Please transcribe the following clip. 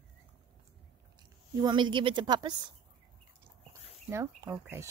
You want me to give it to Puppas? No? Okay.